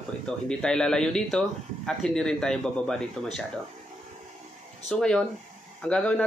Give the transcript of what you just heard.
Po ito. Hindi tayo lalayo dito at hindi rin tayo bababa dito masyado. So ngayon, ang gagawin natin